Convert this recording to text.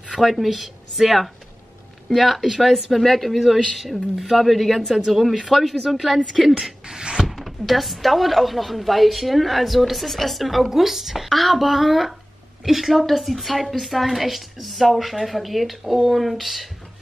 Freut mich sehr. Ja, ich weiß, man merkt irgendwie so, ich wabbel die ganze Zeit so rum. Ich freue mich wie so ein kleines Kind. Das dauert auch noch ein Weilchen, also das ist erst im August. Aber ich glaube, dass die Zeit bis dahin echt sauschnell vergeht und